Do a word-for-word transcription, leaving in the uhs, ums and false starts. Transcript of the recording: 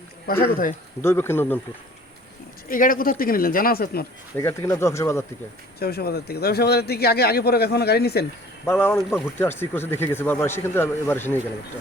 বাসা কোথায়? দৈবক্ষী নন্দনপুর। এই গাড়িটা কোথা থেকে নিলেন জানা আছে আপনার? এই গাড়ি থেকে না, জফসা বাজার থেকে। জয়সা বাজার থেকে। জয়সা বাজার থেকে আগে আগে পরে কখনো গাড়ি নিছেন? বারবার অনেকবার ঘুরতে আসছি, কোচে দেখে গেছি বারবার, সেখান থেকে এবার এসে নিয়ে গেলাম একটা।